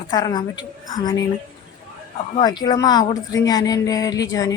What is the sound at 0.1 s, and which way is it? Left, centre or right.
Speech, centre.